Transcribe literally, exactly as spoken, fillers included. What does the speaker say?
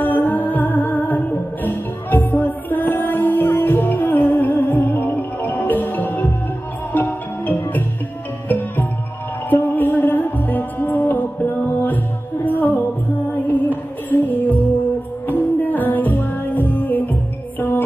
าน สดใส จงรักแต่โชคปลอดโรคภัยให้อยู่ ได้ไว ส